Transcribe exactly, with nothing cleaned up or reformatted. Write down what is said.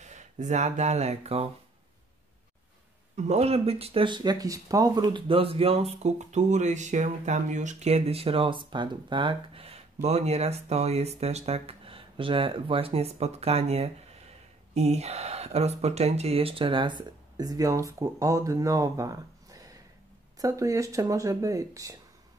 Za daleko. Może być też jakiś powrót do związku, który się tam już kiedyś rozpadł, tak? Bo nieraz to jest też tak, że właśnie spotkanie i rozpoczęcie jeszcze raz związku od nowa. Co tu jeszcze może być?